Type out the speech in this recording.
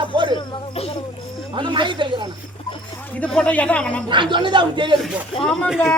போடு. அவன மயக்க தெளிக்கிறானா? இது போட்டா எதை அவன் நம்புவான்? நான் சொன்னது அவனுக்கு தெரியாது போ. ஆமாங்க.